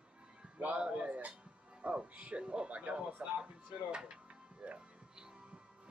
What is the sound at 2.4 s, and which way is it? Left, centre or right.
Speech, right.